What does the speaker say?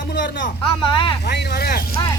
வரணும். ஆமா. வாங்கின்னு வர.